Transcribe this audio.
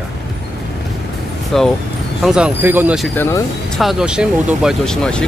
So 항상 길 건너실 때는 차 조심, 오토바이 조심하시고.